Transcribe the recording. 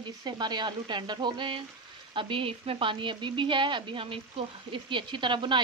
जिससे हमारे आलू टेंडर हो गए हैं। अभी इसमें पानी अभी भी है, अभी हम इसको इसकी अच्छी तरह भुनाई।